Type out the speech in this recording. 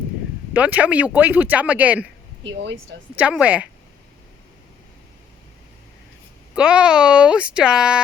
Don't tell me you going to jump again. He always does this. Jump where? Go, try.